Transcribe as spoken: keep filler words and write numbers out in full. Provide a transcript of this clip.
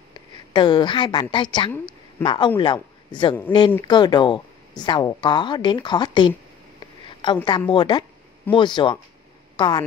Từ hai bàn tay trắng mà ông Lộng dựng nên cơ đồ giàu có đến khó tin. Ông ta mua đất, mua ruộng, còn.